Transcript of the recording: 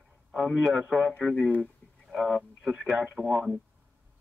Yeah, so after the Saskatchewan